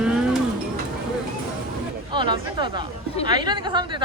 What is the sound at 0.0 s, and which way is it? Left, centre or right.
Music, centre.